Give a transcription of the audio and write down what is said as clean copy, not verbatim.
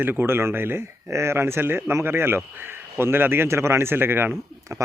കൂടുതലുണ്ട് അതിൽ. റാണി സെല്ല് നമുക്കറിയാമല്ലോ, ഒന്നിലധികം ചിലപ്പോൾ റാണി സെല്ലൊക്കെ കാണും. അപ്പോൾ.